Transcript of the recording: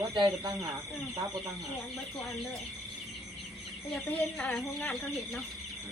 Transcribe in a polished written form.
หัวใจก็ตั้งหากตับก็ตั้งหาก แม่นเบิดทุกอันเลย อย่าไปเห็นโรงงานเขาเห็นเนาะ.